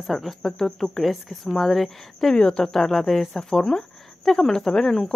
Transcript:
Al respecto? ¿Tú crees que su madre debió tratarla de esa forma? Déjamelo saber en un